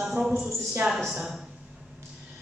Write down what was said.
Ανθρώπους του Σισιάτισσα.